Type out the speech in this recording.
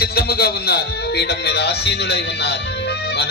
సిద్ధముగా ఉన్నారు, పీఠం మీద ఆసీనులై ఉన్నారు. మన.